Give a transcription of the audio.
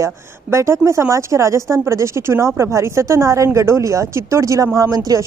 बैठक में समाज के राजस्थान प्रदेश के चुनाव प्रभारी सत्यनारायण गडोलिया, चित्तौड़ जिला महामंत्री।